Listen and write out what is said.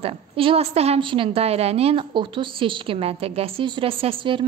İclasda həmçinin dairənin 30 seçki məntəqəsi üzrə səsvermə.